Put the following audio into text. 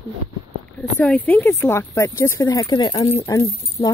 So I think it's locked, but just for the heck of it, I'm unlocking.